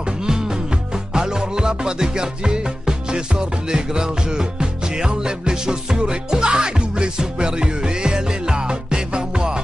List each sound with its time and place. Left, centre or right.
1.1 s music: right